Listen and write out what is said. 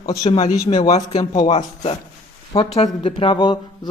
Otrzymaliśmy łaskę po łasce, podczas gdy prawo